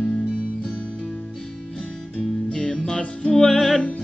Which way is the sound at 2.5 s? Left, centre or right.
Left.